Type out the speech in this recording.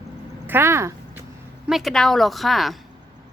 ค่ะ ไม่กระเดาหรอกค่ะ